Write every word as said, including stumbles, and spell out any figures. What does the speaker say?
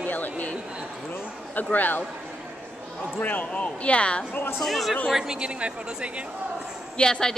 Yell at me. A grill? A grill. A grill, oh. Yeah. Oh, I saw Did you just record me getting my photo taken? Yes, I did.